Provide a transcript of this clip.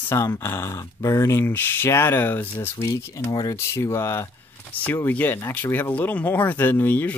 Some Burning Shadows this week in order to see what we get. And actually, we have a little more than we usually.